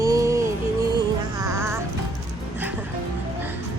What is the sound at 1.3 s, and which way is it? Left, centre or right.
Music, centre.